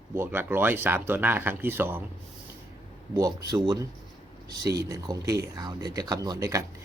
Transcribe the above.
บวกหลักร้อย 3 ตัวหน้าครั้งที่ 2 บวก 0 4 1 คงที่เอาเดี๋ยวจะคำนวณด้วยกัน